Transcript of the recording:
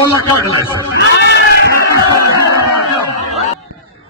La Carles.